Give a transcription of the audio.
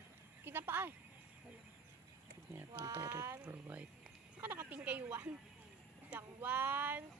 Kita pa ay. Kanya kay River White. Saan ka nakatingin kay Juan? Lang, one.